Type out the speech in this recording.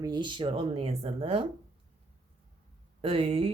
Yeşil var, onunla yazalım. Öy.